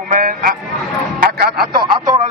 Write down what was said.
Man, I thought I